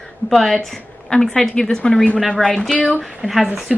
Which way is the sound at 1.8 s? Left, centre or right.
Left.